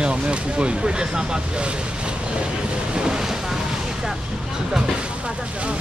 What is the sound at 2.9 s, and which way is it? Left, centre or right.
Ocean, right.